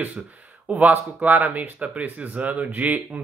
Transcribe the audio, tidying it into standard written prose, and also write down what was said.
O Vasco claramente está precisando de um